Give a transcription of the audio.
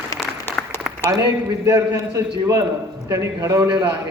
अनेक विद्यार्थ्यांचं जीवन त्यांनी घडवलेलं आहे.